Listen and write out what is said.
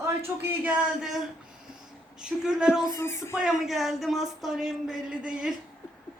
Ay çok iyi geldi. Şükürler olsun, spa'ya mı geldim hastaneye mi belli değil.